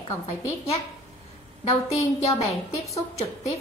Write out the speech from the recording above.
Cần phải biết nhé. Đầu tiên, do bạn tiếp xúc trực tiếp.